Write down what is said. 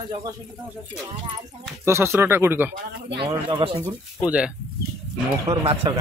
ତୋ ଶ୍ୱଶୁରଟା କୋଉଠି କହ? ମୋର ଜଗତସିଂହପୁର। କୋଉ ଜାଗା? ମୋର ମାଛ।